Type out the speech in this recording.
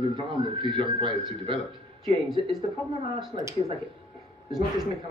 Environment for these young players to develop. James, is the problem at Arsenal, it feels like there's not just Mikel.